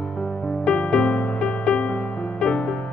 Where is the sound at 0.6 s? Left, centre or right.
Left.